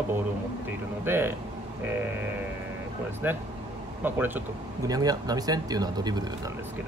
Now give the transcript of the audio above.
ボールを持っているので、これですね。まあ、これちょっとぐにゃぐにゃ波線っていうのはドリブルなんですけれ